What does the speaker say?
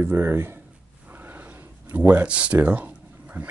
Very wet still. I'm